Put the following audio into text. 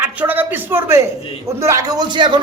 800 টাকা পিস পড়বে। বন্ধুরা আগে বলছি, এখন।